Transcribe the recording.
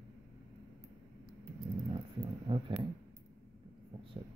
You're not feeling okay. Full set.